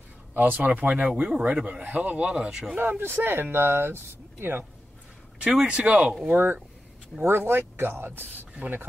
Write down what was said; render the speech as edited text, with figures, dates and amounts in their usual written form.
I also want to point out we were right about a hell of a lot of that show. No, I'm just saying, you know. 2 weeks ago. We're like gods when it comes.